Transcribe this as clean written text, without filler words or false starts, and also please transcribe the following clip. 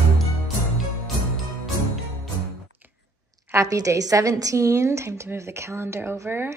Happy day 17. Time to move the calendar over.